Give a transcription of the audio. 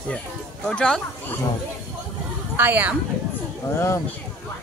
Yeah. Bojog? I am. I am.